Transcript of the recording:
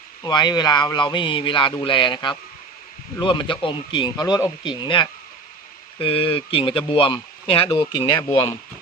ไว้เวลาเราไม่มีเวลาดูแลนะครับ ลวดมันจะอมกิ่งพอลวดอมกิ่งเนี่ย คือกิ่งมันจะบวมเนี่ยฮะดูกิ่งเนี่ยบวม